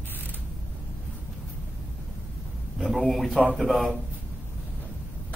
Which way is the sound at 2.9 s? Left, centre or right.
Centre.